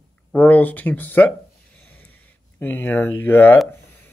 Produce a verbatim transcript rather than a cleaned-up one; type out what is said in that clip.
Royals team set. And here you got.